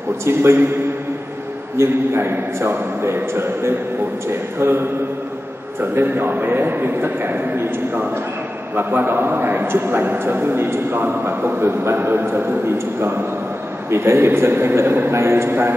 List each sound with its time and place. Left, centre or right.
0.2 s a man's voice: right
1.8 s a man's voice: right
5.9 s a man's voice: right
11.8 s a man's voice: right